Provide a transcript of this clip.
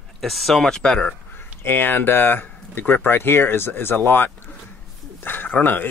is so much better. And the grip right here is a lot, I don't know,